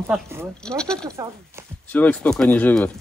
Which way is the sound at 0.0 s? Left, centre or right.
Centre.